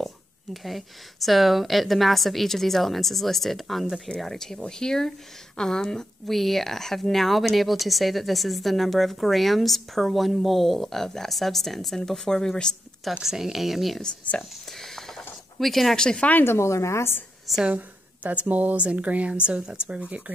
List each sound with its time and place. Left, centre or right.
0.0 s speech: centre
13.2 s speech: centre
14.3 s speech: left
14.7 s a sound: centre
16.0 s speech: centre
16.4 s a woman's voice: left
17.6 s a woman's voice: right